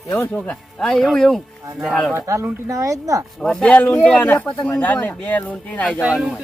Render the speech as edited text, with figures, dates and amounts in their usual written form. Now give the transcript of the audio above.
એવું છોકરા? હા, એવું એવું. લે હાલો. બધા લૂંટી ના આવે જ ને. હવે બે લૂંટવાના. પતંગ વધારે નહીં, બે લૂંટીને આવી જવાનું હોય.